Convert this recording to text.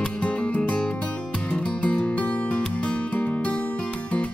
(no speech)